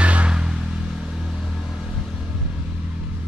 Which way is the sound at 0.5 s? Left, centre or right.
Centre.